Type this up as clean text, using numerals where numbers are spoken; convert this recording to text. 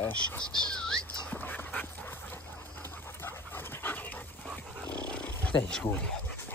Te is Góliát.